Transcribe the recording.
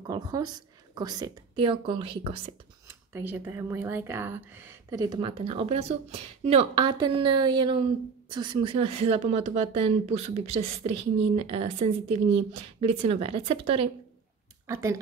Kolchos, kosit, tiokolchikosid. Takže to je můj lék a tady to máte na obrazu. No a ten jenom, co si musíme asi zapamatovat, ten působí přes strychnin senzitivní glycinové receptory a ten